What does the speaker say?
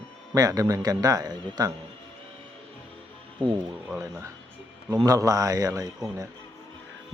ไม่อาจดำเนินการได้ไปตั้ง ผู้อะไรนะ ล้มละลายอะไรพวกเนี้ย